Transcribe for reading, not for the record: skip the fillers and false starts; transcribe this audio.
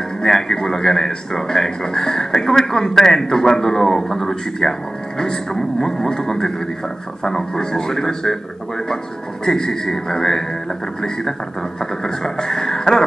Neanche quello a canestro, ecco. E com'è contento quando lo citiamo. Lui è sempre molto, molto contento, vedi, fanno col Sì, sorride sempre, fa quelle facce. Sì, vabbè, la perplessità fatta persona. Allora,